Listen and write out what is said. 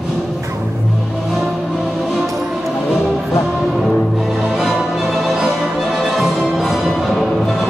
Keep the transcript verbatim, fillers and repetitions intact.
Flag.